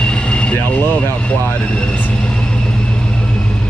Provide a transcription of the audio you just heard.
Yeah, I love how quiet it is.